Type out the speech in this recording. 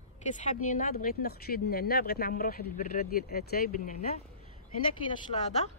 كيسحبني ناض، بغيت ناخذ شوية النعناع، بغيت نعمر واحد البراد ديال اتاي بالنعناع. هنا كاينه شلاضه.